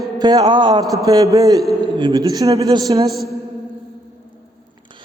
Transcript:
PA artı PB gibi düşünebilirsiniz.